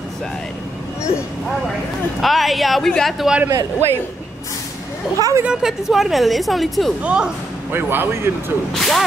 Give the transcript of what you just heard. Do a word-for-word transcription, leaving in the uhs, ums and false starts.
Side. All right. All right, y'all. We got the watermelon. Wait. How we gonna cut this watermelon? It's only two. Oh. Wait, why are we getting two? Why?